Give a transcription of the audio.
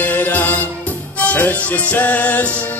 Strzeż się, strzeż.